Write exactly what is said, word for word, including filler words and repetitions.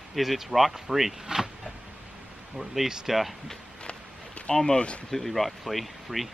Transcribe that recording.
is it's rock free, or at least uh, almost completely rock free. Free.